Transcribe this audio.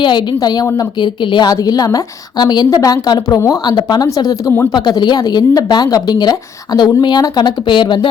ஐடின்னு தனியாக ஒன்று நமக்கு இருக்குது இல்லையா? அது இல்லாமல் நம்ம எந்த பேங்க் அனுப்புகிறோமோ அந்த பணம் செலுத்துறதுக்கு முன் பக்கத்துலேயே அது எந்த பேங்க் அப்படிங்கிற அந்த உண்மையான கணக்கு பெயர் வந்து.